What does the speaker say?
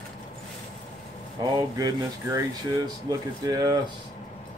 Oh, goodness gracious. Look at this.